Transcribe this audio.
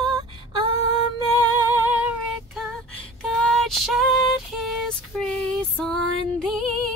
America, God shed his grace on thee.